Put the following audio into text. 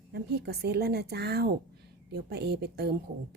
น้ำพริกก็เสร็จแล้วนะเจ้า เดี๋ยวป้าเอไปเติมผง